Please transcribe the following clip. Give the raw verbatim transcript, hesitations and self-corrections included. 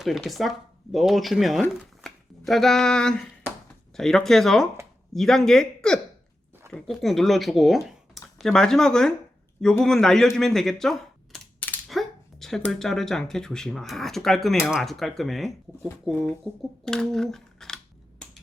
또 이렇게 싹 넣어주면 짜잔! 자, 이렇게 해서 이 단계 끝! 좀 꾹꾹 눌러주고 이제 마지막은 이 부분 날려주면 되겠죠? 헐? 책을 자르지 않게 조심. 아주 깔끔해요. 아주 깔끔해. 꾹꾹꾹 꾹꾹꾹.